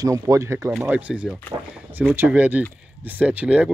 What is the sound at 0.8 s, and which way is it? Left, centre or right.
Speech, centre.